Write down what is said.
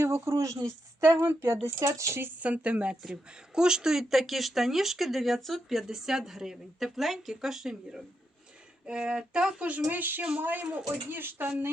Окружність стегон 56 см. Коштують такі штанішки 950 гривень. Тепленькі кашемірові. Також ми ще маємо одні штани.